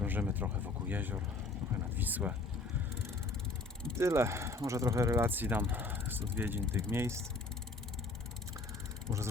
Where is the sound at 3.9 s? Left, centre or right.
Right.